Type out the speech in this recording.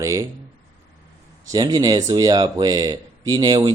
တယ်။ ရှမ်းပြည်နယ်အစိုးရအဖွဲ့ ပြည်နယ်ဝန်